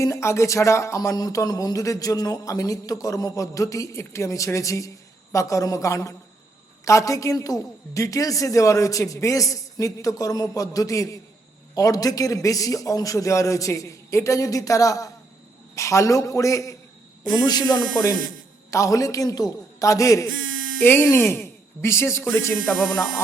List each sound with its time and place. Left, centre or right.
0.0 s speech: left
1.1 s a man's voice: left
17.4 s speech: left
18.7 s a man's voice: left
20.7 s speech: left